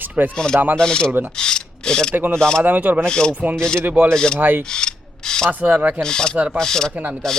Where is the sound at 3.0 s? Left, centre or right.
Centre.